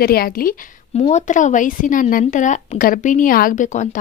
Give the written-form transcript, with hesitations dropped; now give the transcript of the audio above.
ಆಗಲಿ 30ರ ವಯಸ್ಸಿನ ನಂತರ ಗರ್ಭಿಣಿ ಆಗಬೇಕು ಅಂತ.